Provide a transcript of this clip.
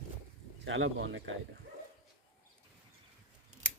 చాలా బాగున్నాయి కాయలు.